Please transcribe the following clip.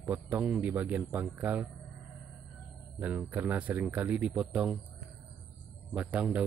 Potong di bagian pangkal, dan karena seringkali dipotong, batang daun.